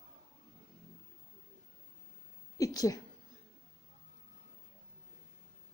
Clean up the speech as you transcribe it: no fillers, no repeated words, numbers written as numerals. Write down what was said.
2.